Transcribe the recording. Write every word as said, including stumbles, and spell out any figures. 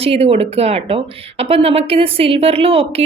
ചെയ്ത് കൊടുക്കുക കേട്ടോ. അപ്പം നമുക്കിത് സിൽവറിലും ഒക്കെ.